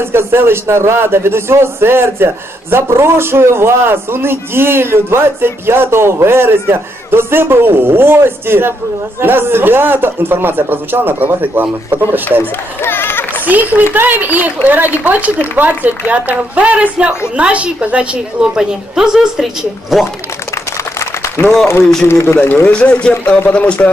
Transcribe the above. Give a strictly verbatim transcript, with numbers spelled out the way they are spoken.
Селищна рада від усього серця запрошує вас у неділю двадцять п'ятого вересня до себе у гості Забыла, забыла. На свято. Информация прозвучала на правах рекламы. Потом рассчитаемся. Всіх вітаємо і раді бачити двадцять п'ятого вересня у нашій козачій Лопані. До зустрічі! Во! Но вы еще никуда не уезжайте, а, потому что